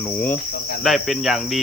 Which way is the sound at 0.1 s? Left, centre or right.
Centre.